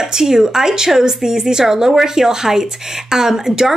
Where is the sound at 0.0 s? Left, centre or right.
Centre.